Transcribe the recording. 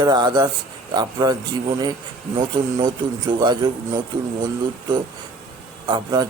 Others আপনার জীবনে নতুন নতুন যোগাযোগ, নতুন বন্ধুত্ব আপনার।